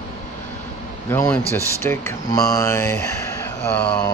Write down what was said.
Going to stick my